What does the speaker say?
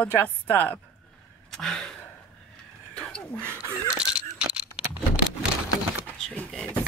Dressed up. Show you guys.